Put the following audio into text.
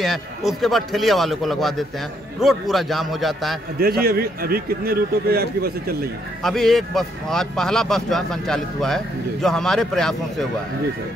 हैं, उसके बाद ठेलिया वाले को लगवा देते हैं, रोड पूरा जाम हो जाता है। अध्यक्ष जी, अभी कितने रूटों पे आपकी बसें चल रही हैं? अभी एक बस, आज पहला बस जो है संचालित हुआ है, जो हमारे प्रयासों से हुआ है। जी सर।